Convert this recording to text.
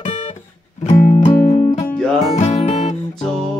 人在。